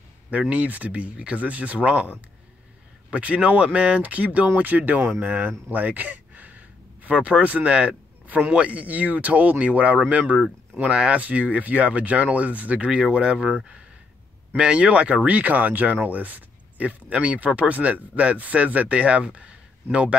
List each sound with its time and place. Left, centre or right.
0.3 s speech: right
5.7 s a sound: right
8.5 s speech: right
14.6 s speech: right